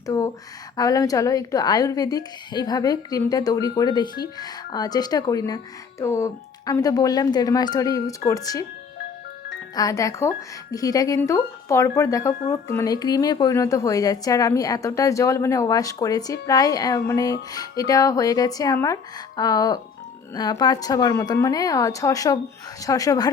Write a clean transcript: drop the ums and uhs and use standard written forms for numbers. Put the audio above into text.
তো ভাবলাম চলো একটু আয়ুর্বেদিক এইভাবে ক্রিমটা তৈরি করে দেখি, চেষ্টা করি না। তো আমি তো বললাম 1.5 মাস ধরে ইউজ করছি। আর দেখো ঘিটা কিন্তু পরপর দেখো পুরো মানে ক্রিমে পরিণত হয়ে যাচ্ছে। আর আমি এতটা জল মানে ওয়াশ করেছি প্রায়, মানে এটা হয়ে গেছে আমার 5-6 বার মতন, মানে 600 বার।